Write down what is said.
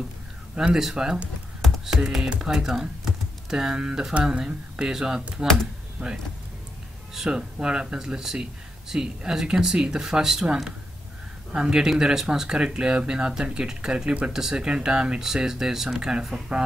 Run this file, say Python, then the file name baseAuth1, right? So what happens? Let's see. See, as you can see, the first one I'm getting the response correctly, I've been authenticated correctly, but the second time it says there's some kind of a